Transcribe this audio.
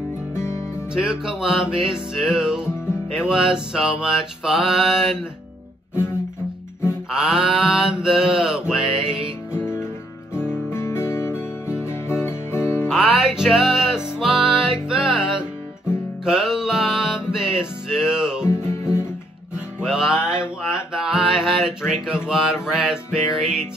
To Columbus Zoo. It was so much fun on the way. I just like the Columbus Zoo. Well, I had to drink a lot of raspberry